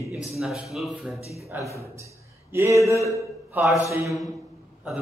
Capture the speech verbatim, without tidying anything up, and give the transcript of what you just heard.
International Phonetic Alphabet. ഏത് ഭാഷയും.